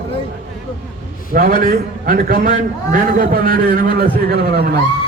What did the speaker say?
రావాలి. And command Venugopal Naidu, Enugonda శ్రీకలవరమణ.